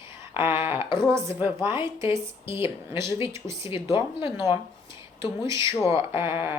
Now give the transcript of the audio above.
Розвивайтесь і живіть усвідомлено, тому що.